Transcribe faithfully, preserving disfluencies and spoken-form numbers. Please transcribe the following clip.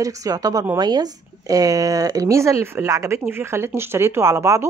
يعتبر مميز. آه الميزة اللي, اللي عجبتني فيه خلتني اشتريته على بعضه.